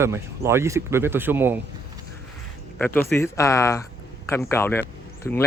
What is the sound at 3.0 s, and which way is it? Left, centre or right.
A man's voice, centre.